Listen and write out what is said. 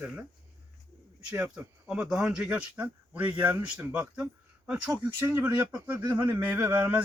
Şey yaptım. Ama daha önce gerçekten buraya gelmiştim, baktım. Hani çok yükselince böyle yaprakları dedim hani meyve vermez.